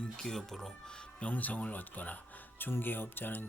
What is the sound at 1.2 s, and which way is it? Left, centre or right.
Speech, left.